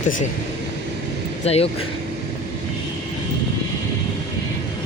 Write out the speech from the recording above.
যাই হোক।